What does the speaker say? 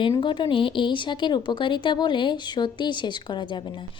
Brain গঠনে এই শাকের উপকারিতা বলে সত্যিই শেষ করা যাবে না।